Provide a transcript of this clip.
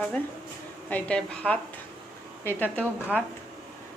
হবে। এটায় ভাত, এটাতেও ভাত।